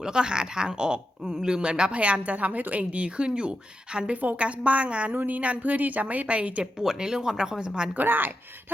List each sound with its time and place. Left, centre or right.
0.0 s a woman's voice: centre
6.7 s speech: centre
7.9 s a woman's voice: right